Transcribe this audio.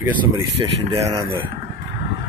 We got somebody fishing down on the